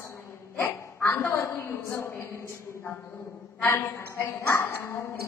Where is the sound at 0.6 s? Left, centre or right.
Left.